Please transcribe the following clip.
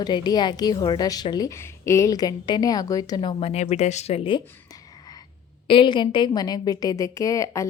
ರೆಡಿಯಾಗಿ ಹೊರಡೋಷ್ಟರಲ್ಲಿ 7 ಗಂಟೆನೇ ಆಗೋಯ್ತು ನಾವು ಮನೆ ಬಿಡೋಷ್ಟರಲ್ಲಿ. 7 ಗಂಟೆಗೆ ಮನೆಗೆ ಬಿಟ್ಟಿದ್ದಕ್ಕೆ ಅಲ್ಲಿ.